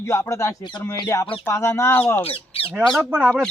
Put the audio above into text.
ગયું. આપણે તો આ ખેતરમાં એડે આપણે પાછા ના આવે હવે. હેડો પણ આપણે.